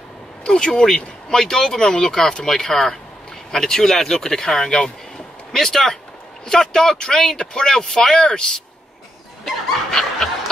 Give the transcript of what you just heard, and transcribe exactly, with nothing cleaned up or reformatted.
Don't you worry, my Doberman will look after my car. And the two lads look at the car and go, Mister, is that dog trained to put out fires?